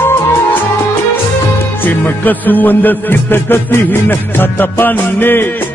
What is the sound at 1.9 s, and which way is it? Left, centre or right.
Music, left.